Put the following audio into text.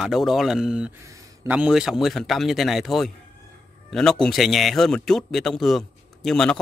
Đâu đó là 50-60% như thế này thôi. Nó cũng sẽ nhẹ hơn một chút bê tông thường, nhưng mà nó.